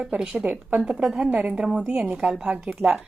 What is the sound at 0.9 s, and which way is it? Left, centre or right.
Speech, centre.